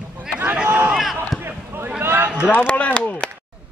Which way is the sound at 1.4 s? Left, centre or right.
Right.